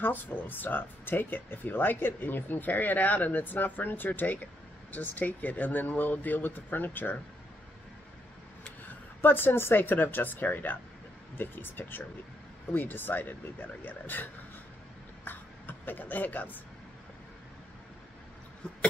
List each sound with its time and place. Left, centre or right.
0.0 s speech: left
8.6 s a woman's voice: left
15.2 s a sound: left